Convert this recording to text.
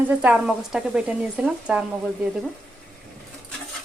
যে চার মগজটাকে বেটে নিয়েছিলাম, চার মগজ দিয়ে দেবো।